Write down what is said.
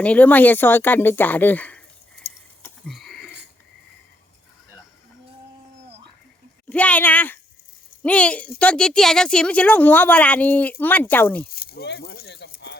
นี่เลยมาเฮ็ดซอยกันเด้อจ้าเด้อ พี่ไอ้นะ นี่ต้นเตี้ยๆจังซี่มันสิลงหัวบ่ล่ะนี่ มันเจ้านี่